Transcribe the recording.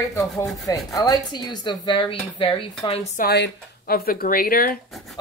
The whole thing. I like to use the very, very fine side of the grater.